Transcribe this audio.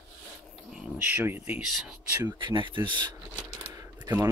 I'm going to show you these two connectors that come on.